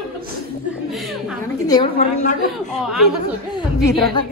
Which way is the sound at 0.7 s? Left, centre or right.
Centre.